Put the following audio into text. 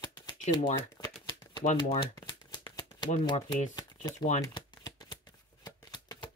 Two more. One more. One more, please. Just one.